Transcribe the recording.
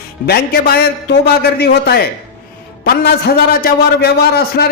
बँकेबाहेर तोबा गर्दी होत आहे. 50,000च्या वर व्यवहार असणारे.